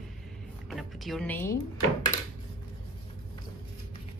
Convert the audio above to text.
I'm gonna put your name.